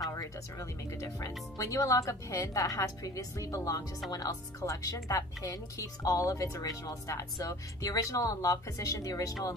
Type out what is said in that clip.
Power, it doesn't really make a difference. When you unlock a pin that has previously belonged to someone else's collection, that pin keeps all of its original stats. So the original unlock position, the original